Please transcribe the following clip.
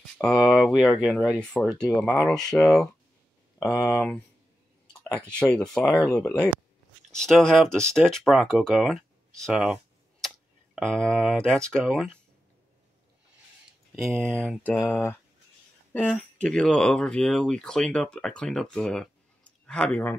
We are getting ready for do a model show. I can show you the flyer a little bit later. Still have the Stitch Bronco going, so that's going. And yeah, give you a little overview. I cleaned up the hobby room.